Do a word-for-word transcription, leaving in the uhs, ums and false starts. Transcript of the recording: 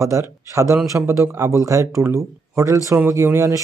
দফাদার, সাধারণ সম্পাদক আবুল খায়ের টুল্লু, হোটেল শ্রমিক ইউনিয়নের।